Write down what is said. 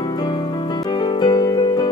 (no speech)